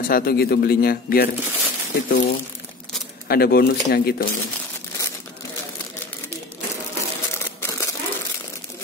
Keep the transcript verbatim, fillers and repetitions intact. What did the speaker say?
Satu gitu belinya biar itu ada bonusnya gitu.